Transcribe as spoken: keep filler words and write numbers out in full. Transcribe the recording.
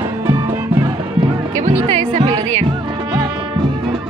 Qué bonita esa melodía.